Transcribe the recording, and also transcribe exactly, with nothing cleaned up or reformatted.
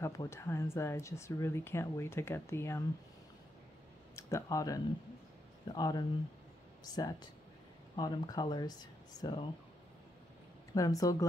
Couple of times that I just really can't wait to get the um the autumn the autumn set, autumn colors. So, but I'm so glad.